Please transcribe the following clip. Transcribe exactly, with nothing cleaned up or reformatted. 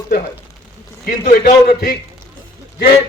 হয়। কিন্তু এটাও তো ঠিক যে।